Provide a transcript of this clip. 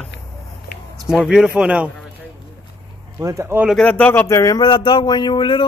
It's more beautiful now. Oh, look at that dog up there. Remember that dog when you were little?